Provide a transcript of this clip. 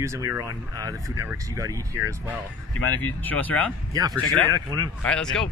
And we were on the Food Network's You Gotta Eat here as well. Do you mind if you show us around? Check Yeah, for sure. it out? Yeah, come on in. All right, let's go.